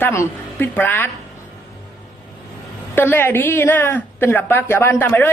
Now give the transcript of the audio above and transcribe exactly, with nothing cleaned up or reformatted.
ทำผิดพลาด เต้นแล่ดีนะเต้นรับปากจากบ้านทำไมเลย.